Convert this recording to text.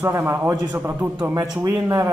Ma oggi soprattutto match winner.